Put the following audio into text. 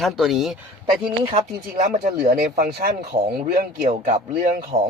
ชันตัวนี้ แต่ทีนี้ครับจริงๆแล้วมันจะเหลือในฟังก์ชันของเรื่องเกี่ยวกับเรื่องของ